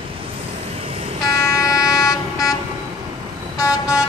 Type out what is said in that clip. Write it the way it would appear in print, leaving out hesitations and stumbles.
(no speech)